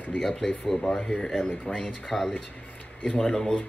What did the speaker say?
I play football here at LaGrange College. It's one of the most